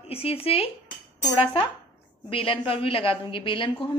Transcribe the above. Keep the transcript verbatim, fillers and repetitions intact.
इसी से थोड़ा सा बेलन पर भी लगा दूंगी। बेलन को हम।